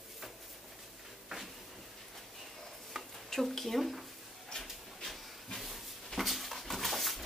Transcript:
Чулки.